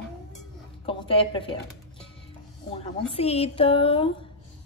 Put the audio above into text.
Como ustedes prefieran. Un jamoncito.